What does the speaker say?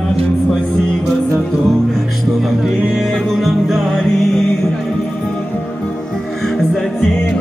Спасибо за то, что победу нам дали, за тех.